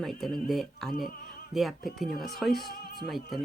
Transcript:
있다면, 내 안에 내 앞에 그녀가 서 있을 수만 있다면.